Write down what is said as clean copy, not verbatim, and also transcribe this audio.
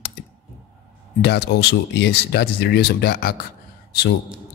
That also, yes, that is the radius of that arc. So.